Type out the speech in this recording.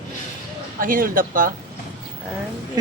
Ah, hinold up ka? Ah, hindi.